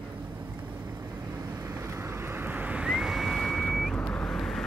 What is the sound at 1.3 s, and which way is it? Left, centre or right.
Vehicle, right.